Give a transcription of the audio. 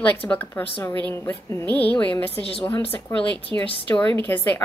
You'd like to book a personal reading with me where your messages will 100% correlate to your story because they